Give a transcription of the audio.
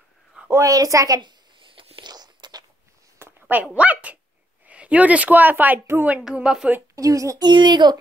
Wait a second. Wait, what? You're disqualified, Boo and Goomba, for using illegal